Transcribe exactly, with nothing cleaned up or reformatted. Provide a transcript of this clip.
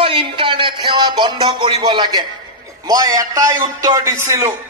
Internet সেৱা বন্ধ কৰিব লাগে? মই এটাই উত্তৰ দিছিলো।